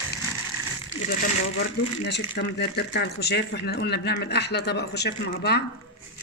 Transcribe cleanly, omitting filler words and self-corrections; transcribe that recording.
وده تمر اهو برده ماشي. التمر ده بتاع الخشاف، وإحنا قلنا بنعمل أحلى طبق خشاف مع بعض.